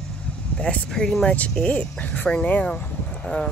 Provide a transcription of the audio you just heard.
That's pretty much it for now.